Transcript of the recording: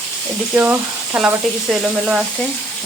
এদিকেও থালাবাটি কিছু এলোমেলো আছে।